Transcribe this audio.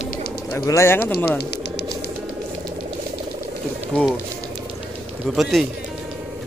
Lagu layangan teman. Turbo. Dibebeti.